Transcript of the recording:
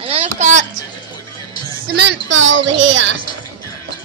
And then I've got Samantha over here.